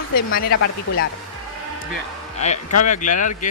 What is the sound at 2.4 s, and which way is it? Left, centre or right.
Speech, centre.